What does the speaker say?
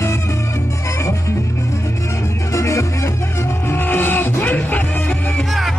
Aquí viene, mira, mira, mira, mira.